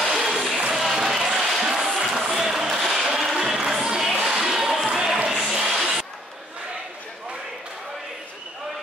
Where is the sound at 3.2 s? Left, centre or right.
Centre.